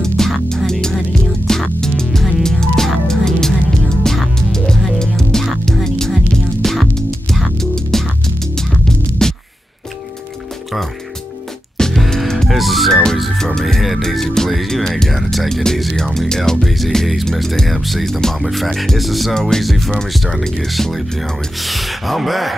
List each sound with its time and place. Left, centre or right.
0.5 s music: centre
11.7 s music: centre
12.4 s music: centre
19.3 s music: centre
19.6 s speech: centre